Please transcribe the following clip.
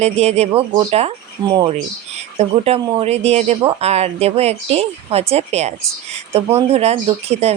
দিয়ে দেব গোটা মৌরি। তো গোটা মৌরি দিয়ে দেব, আর দেব একটি হচ্ছে পেঁয়াজ। তো বন্ধুরা, দুঃখিত।